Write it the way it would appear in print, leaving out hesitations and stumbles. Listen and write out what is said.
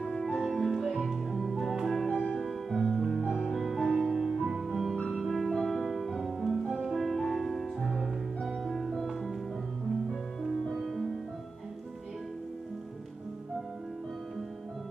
And away from the bar. And toward. And fifth.